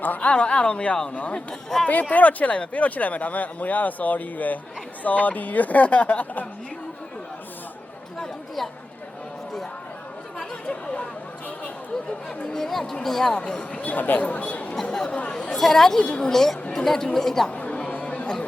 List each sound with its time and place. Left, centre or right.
0.0 s speech: left
0.3 s speech: left
12.5 s a woman's voice: centre
13.8 s speech: left
15.5 s a woman's voice: centre
17.5 s chatter: left